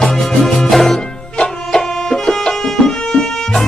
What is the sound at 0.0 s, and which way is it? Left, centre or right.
Music, centre.